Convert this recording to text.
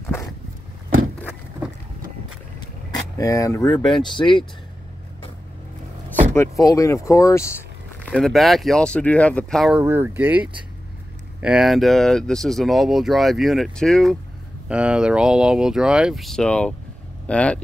And rear bench seat, split folding, of course. In the back, you also do have the power rear gate. And this is an all-wheel drive unit too. They're all all-wheel drive, so that